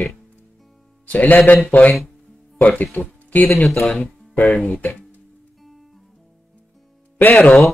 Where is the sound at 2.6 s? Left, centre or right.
Left.